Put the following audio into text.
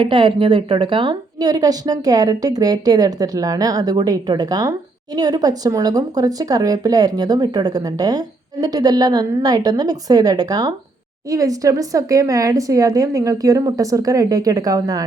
അരിഞ്ഞത് ഇട്ടുകൊടുക്കാം. ഇനി ഒരു കഷ്ണം ക്യാരറ്റ് ഗ്രേറ്റ് ചെയ്തെടുത്തിട്ടുള്ളതാണ്, അതുകൂടി ഇട്ടുകൊടുക്കാം. ഇനി ഒരു പച്ചമുളകും കുറച്ച് കറിവേപ്പില അരിഞ്ഞതും ഇട്ടുകൊടുക്കുന്നുണ്ട്. എന്നിട്ട് ഇതെല്ലാം നന്നായിട്ടൊന്ന് മിക്സ് ചെയ്തെടുക്കാം. ഈ വെജിറ്റബിൾസ് ഒക്കെ ആഡ് ചെയ്യാതെയും നിങ്ങൾക്ക് ഈ ഒരു മുട്ടസുർക്ക റെഡിയാക്കി എടുക്കാവുന്നതാണ്.